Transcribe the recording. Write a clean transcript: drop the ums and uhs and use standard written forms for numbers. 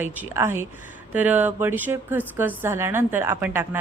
आहे. तर बडीशेप खसखस झाल्यानंतर आपण टाकणार.